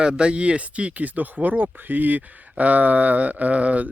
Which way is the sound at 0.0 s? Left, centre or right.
Right.